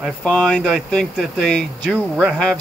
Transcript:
I think that they do have